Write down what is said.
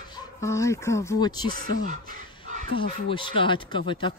Ай, кого чесать? Кого сладкого-то?